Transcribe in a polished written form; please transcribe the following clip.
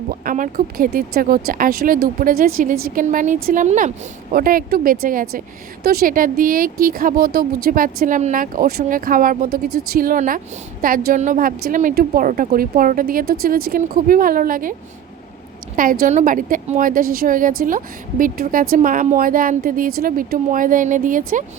আমার খুব খেতে ইচ্ছা করছে। আসলে দুপুরে যে চিলি চিকেন বানিয়েছিলাম না, ওটা একটু বেঁচে গেছে, তো সেটা দিয়ে কি খাবো তো বুঝে পাচ্ছিলাম না, ওর সঙ্গে খাওয়ার মতো কিছু ছিল না। তার জন্য ভাবছিলাম একটু পরোটা করি। পরোটা দিয়ে তো চিলি চিকেন খুবই ভালো লাগে, তাই জন্য বাড়িতে ময়দা শেষ হয়ে গেছিলো। বিট্টুর কাছে মা ময়দা আনতে দিয়েছিলো, বিট্টু ময়দা এনে দিয়েছে।